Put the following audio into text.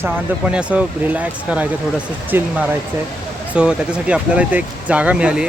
शांतपणे असं रिलॅक्स करायचं, थोडंसं चिल मारायचं आहे. सो त्याच्यासाठी आपल्याला इथे एक जागा मिळाली.